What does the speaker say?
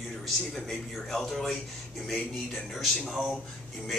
You to receive it. Maybe you're elderly, you may need a nursing home, you may